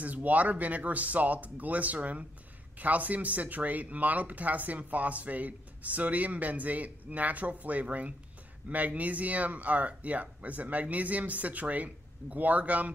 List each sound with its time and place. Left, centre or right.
0.0 s speech: right